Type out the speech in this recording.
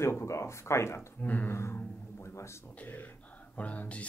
力が深いなと思いますので。これは実